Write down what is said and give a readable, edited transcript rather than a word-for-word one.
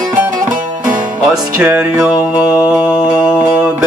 Asker yolu.